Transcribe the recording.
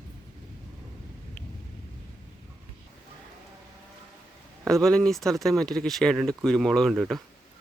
അതുപോലെ തന്നെ ഈ സ്ഥലത്തെ മറ്റൊരു കൃഷിയായിട്ടുണ്ട് കുരുമുളകുണ്ട് കേട്ടോ.